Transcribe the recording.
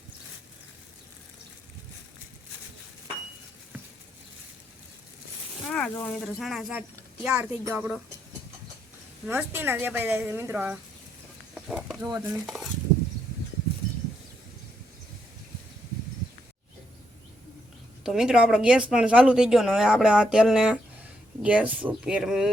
હા, જો મિત્રો, ચણા ચાટ તૈયાર થઈ ગયો આપણો. મસ્તીના વેપાઈ જાય છે મિત્રો આ, જુઓ તમે. તો મિત્રો, આપણો ગેસ પણ ચાલુ થઈ ગયો ને હવે આપણે આ તેલને ગેસ ઉપર.